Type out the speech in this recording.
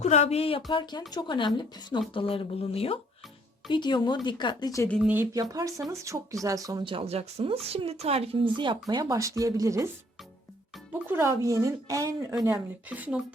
Kurabiye yaparken çok önemli püf noktaları bulunuyor. Videomu dikkatlice dinleyip yaparsanız çok güzel sonuç alacaksınız. Şimdi tarifimizi yapmaya başlayabiliriz. Bu kurabiyenin en önemli püf noktası